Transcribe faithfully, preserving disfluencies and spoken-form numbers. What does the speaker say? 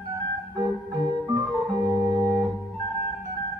(no speech)